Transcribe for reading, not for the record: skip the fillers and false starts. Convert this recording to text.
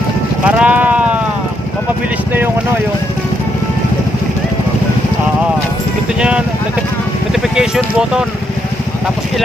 Para mapabilis na yung ano, yung pindutin niyo notification button. Tapos.